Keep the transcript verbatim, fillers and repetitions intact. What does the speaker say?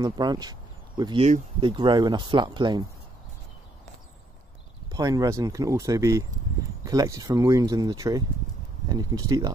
The branch. With yew, they grow in a flat plane. Pine resin can also be collected from wounds in the tree, and you can just eat that.